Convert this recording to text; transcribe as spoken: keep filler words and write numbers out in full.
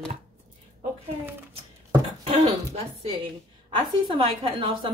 lot. Okay. Let's see. I see somebody cutting off some.